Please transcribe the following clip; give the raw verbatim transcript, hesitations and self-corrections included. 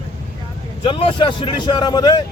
जल्लोष या शिर्डी शहरामध्ये.